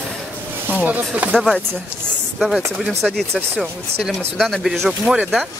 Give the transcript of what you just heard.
Вот. Давайте, давайте будем садиться. Все, вот сели мы сюда, на бережок моря, да?